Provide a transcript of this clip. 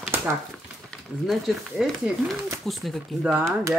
Так, значит, эти... Вкусные какие. Да,